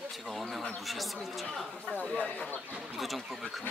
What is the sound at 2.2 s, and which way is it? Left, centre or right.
Speech, left.